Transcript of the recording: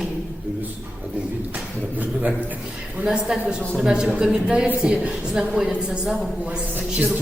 Дивлюсь, один відділ прибирання. У нас також у виконавчому комітеті знаходяться за у вас.